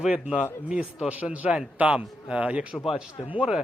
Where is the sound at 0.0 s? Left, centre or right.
Right.